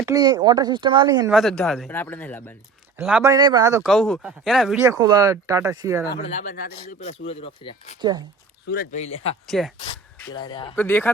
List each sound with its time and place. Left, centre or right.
0.0 s speech: centre
1.3 s speech: centre
3.0 s speech: centre
3.3 s speech: centre
6.1 s speech: left
8.6 s speech: left
9.5 s speech: centre
10.3 s speech: centre
10.8 s speech: centre